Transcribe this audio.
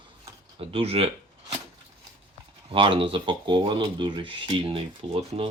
Дуже гарно запаковано, дуже щільно і плотно.